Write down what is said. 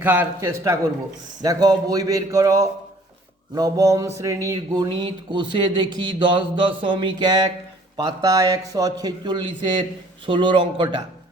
লেখার চেষ্টা করব। দেখো, বই বের করো, নবম শ্রেণীর গণিত কোষে দেখি 10.1, পাতা 146-এর 16-র অঙ্কটা।